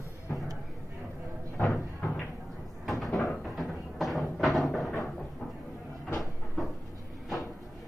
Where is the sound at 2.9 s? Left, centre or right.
Centre.